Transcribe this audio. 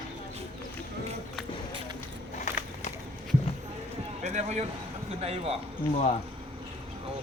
เป็นไงพยุทธ์มันขึ้นได้บ่ บ่